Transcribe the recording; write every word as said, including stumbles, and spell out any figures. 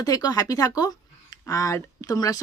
থেকো, হ্যাপি থাকো। আর তোমরা।